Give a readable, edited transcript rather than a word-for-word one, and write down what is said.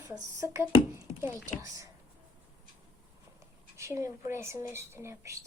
Sıkıp yayacağız. Şimdi bu resmi üstüne yapıştıracağız.